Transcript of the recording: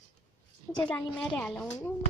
Aici la nimereală un 1.